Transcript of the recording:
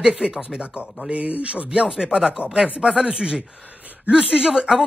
Défaite, on se met d'accord. Dans les choses bien, on se met pas d'accord. Bref, c'est pas ça le sujet. Le sujet, avant.